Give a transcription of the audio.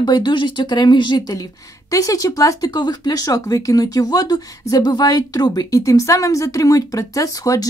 Байдужість окремих жителів. Тисячі пластикових пляшок, викинуті в воду, забивають труби і тим самим затримують процес сходження.